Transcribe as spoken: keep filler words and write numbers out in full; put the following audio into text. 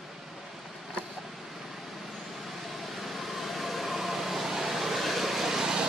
(no speech)